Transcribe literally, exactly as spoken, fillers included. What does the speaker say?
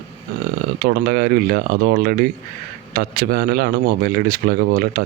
തൊടേണ്ട കാര്യമില്ല. അത് already touch പാനലാണ്, മൊബൈലിന്റെ ഡിസ്പ്ലേ ഒക്കെ പോലെ.